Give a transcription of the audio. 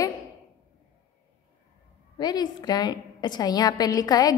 Where is grind? अच्छा, यहाँ पे लिखा है।